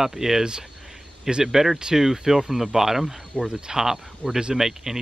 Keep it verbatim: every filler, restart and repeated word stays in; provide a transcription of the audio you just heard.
Up is, is it better to fill from the bottom or the top, or does it make any